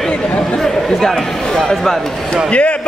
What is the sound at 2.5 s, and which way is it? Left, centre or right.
Basketball bounce, left.